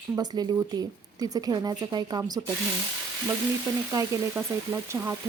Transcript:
बसलेली होती. तिचं खेळण्याचं काही काम सुटत नाही. मग मी पण एक काय केलं, एका साईडला चहा.